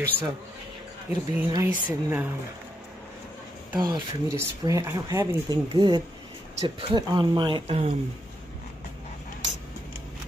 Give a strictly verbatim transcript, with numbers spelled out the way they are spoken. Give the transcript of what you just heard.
So it'll be nice and um, thawed for me to spread. I don't have anything good to put on my um.